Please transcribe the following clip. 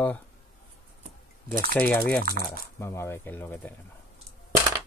De 6 a 10 nada. Vamos a ver qué es lo que tenemos.